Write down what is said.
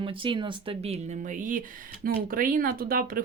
Емоційно стабільними. І, ну, Україна туди.